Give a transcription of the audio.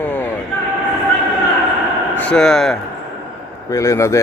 Ще хвилина.